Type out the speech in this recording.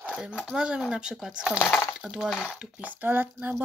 Możemy na przykład schować, odłożyć tu pistolet na bok.